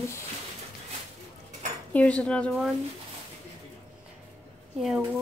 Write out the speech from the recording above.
Here's another one. Yeah.